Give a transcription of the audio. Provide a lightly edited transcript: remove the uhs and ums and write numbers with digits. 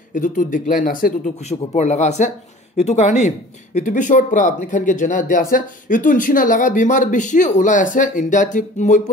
Etu tu decline ase, etu tu khushi khobor laga ase. Etu karne etu bi short pra apni khan ke janai dia ase. Etu nishina laga bimar bishi ulai ase India te, moi.